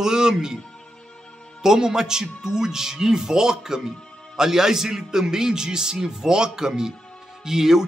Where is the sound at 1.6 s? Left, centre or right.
Centre.